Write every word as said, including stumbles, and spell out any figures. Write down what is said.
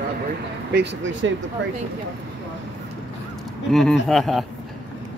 Basically saved the price. Oh, thank you.